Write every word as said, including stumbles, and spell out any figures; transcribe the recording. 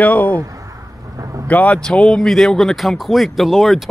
Yo, God told me they were gonna come quick. The Lord